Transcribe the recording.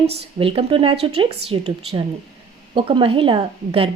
Welcome to Natutrix YouTube channel. ఒక మహిళ